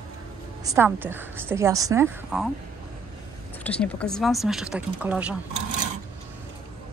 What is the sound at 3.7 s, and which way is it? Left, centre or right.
Speech, centre.